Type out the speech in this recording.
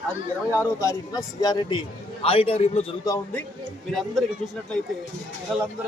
అది 26వ తారీఖున సిఆర్ రెడ్డి ఆడిటోరియంలో జరుగుతూ ఉంది. మీరందరూ ఇక్కడ చూసినట్లయితే పిల్లలందరూ.